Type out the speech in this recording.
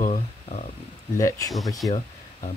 Ledge over here.